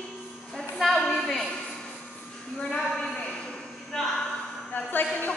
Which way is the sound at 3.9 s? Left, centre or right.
Centre.